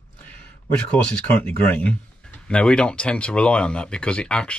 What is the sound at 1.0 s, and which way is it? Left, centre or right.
Speech, left.